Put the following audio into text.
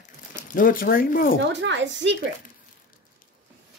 No, it's rainbow. No, it's not. It's secret.